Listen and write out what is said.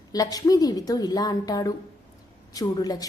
లక్ష్మీదేవితో ఇలా అంటాడు. చూడు.